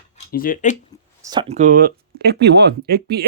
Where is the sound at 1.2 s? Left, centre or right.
Centre.